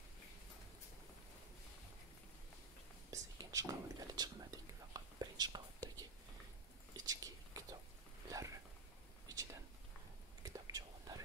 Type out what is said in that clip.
Biz ikkinchi qavatga hali chiqmadik, faqat birinchi qavatdagi ichki kitoblar ichidan kitob javonlari.